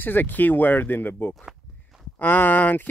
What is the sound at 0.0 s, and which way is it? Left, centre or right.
Speech, left.